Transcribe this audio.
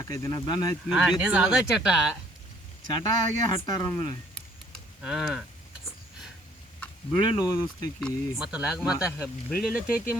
4-5 ದಿನ ಬೆನ್ನ ಹತ್ತಿ. ನಿಂದ ಅದ ಚಟ. ಚಟ ಆಗಿ ಹಟ್ಟಾರ ನಮ್ಮನ್ನ. ಬೀಳಲ್ ದೋಸ್ತಕಿ. ಮತ್ತ ಲಾಗ್ ಮತ್ತ ಬೀಳಿಲ್ಲ ತೈತಿ.